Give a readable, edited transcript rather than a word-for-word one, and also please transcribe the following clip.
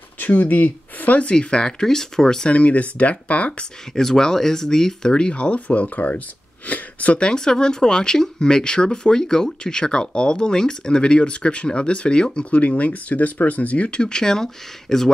To the Fuzzy Factories for sending me this deck box, as well as the 30 holofoil cards. So thanks everyone for watching. Make sure before you go to check out all the links in the video description of this video, including links to this person's YouTube channel, as well.